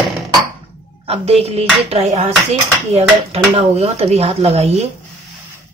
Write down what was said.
अब देख लीजिए ट्राई हाथ से कि अगर ठंडा हो गया हो तभी हाथ लगाइए।